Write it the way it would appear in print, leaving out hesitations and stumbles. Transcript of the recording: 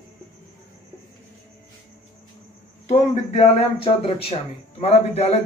त्वं विद्यालयं च द्रक्ष्यामि, तुम्हारा विद्यालय।